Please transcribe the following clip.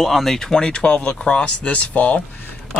On the 2012 LaCrosse this fall.